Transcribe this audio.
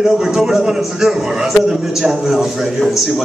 Over to Which one is a good one, right? Brother Mitch Avinoff right here and see what.